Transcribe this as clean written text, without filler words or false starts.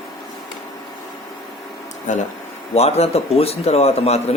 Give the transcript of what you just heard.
అలా వాటర్ అంతా పోసిన తర్వాత మాత్రమే.